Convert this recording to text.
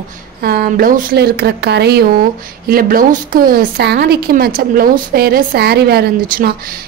ப்ளவுஸில் இருக்கிற கரையோ இல்லை ப்ளவுஸ்க்கு சாரீக்கு மேட்சாக ப்ளவுஸ் வேறு சாரீ வேறு இருந்துச்சுன்னா.